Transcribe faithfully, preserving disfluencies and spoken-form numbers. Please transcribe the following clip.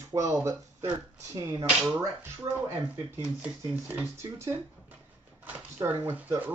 twelve thirteen Retro and fifteen sixteen Series two tin. Starting with the